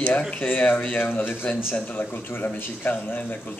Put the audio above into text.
Que había una diferencia entre la cultura mexicana y la cultura.